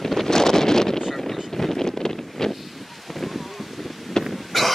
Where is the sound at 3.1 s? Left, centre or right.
Centre.